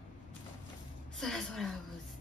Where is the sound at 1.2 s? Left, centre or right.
Centre.